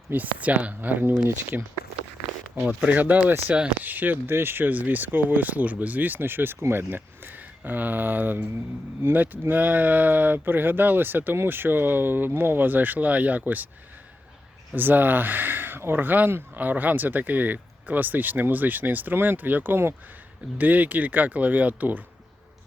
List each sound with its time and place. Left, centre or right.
0.1 s speech: right
14.8 s speech: right